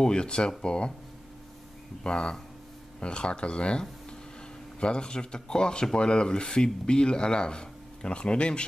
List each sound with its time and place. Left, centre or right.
0.0 s speech: left
2.0 s speech: left